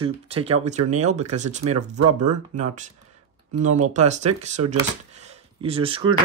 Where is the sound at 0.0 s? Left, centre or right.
Centre.